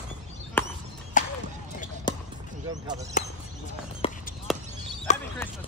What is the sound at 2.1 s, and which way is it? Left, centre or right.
Basketball bounce, centre.